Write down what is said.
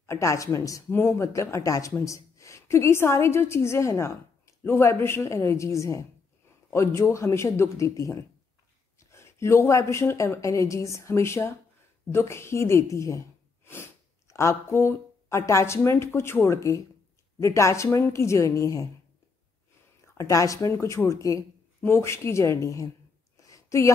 Attachments, मोह मतलब attachments, क्योंकि सारे जो चीज़ें हैं ना लो वाइब्रेशनल एनर्जीज हैं और जो हमेशा दुख देती हैं। लो वाइब्रेशनल एनर्जीज हमेशा दुख ही देती है। आपको अटैचमेंट को छोड़ के डिटैचमेंट की जर्नी है, अटैचमेंट को छोड़ के मोक्ष की जर्नी है। तो।